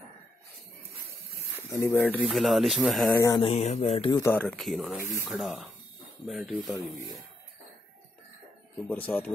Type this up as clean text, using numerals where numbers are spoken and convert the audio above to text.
पता नहीं बैटरी फिलहाल इसमें है या नहीं है, बैटरी उतार रखी है इन्होंने, अभी खड़ा बैटरी उतारी हुई है। तो बरसात में।